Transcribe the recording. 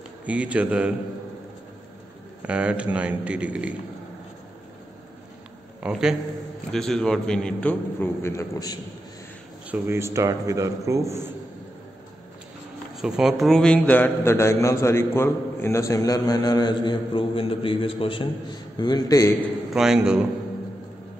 Each other at 90 degree. Okay, this is what we need to prove in the question. So we start with our proof. So for proving that the diagonals are equal, in the similar manner as we have proved in the previous question, we will take triangle.